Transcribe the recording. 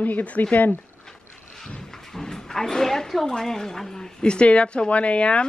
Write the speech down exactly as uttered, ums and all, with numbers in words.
He can sleep in. I stayed up till one A M last night. You stayed up till one A M?